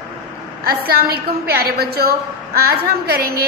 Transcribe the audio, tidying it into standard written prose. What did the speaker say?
अस्सलाम वालेकुम प्यारे बच्चों, आज हम करेंगे।